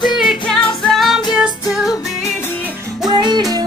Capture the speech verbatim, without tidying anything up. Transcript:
Because I'm just too busy waiting.